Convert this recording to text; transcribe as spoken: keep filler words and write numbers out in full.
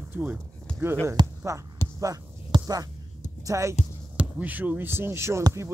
To it. Good. Pa, pa, pa. Tight. We show, we seen showing people.